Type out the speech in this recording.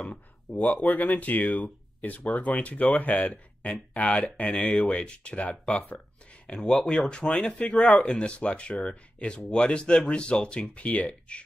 What we're going to do is we're going to go ahead and add NaOH to that buffer. And what we are trying to figure out in this lecture is what is the resulting pH.